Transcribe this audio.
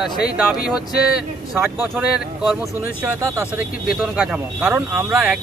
সেই দাবি হচ্ছে 60 বছরের কর্মসুনিশ্চয়তা, তার সাথে একটি বেতন কাঠামো। কারণ আমরা এক